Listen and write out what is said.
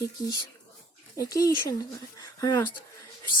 Якийсь. Який, ще не знаю. Гаразд.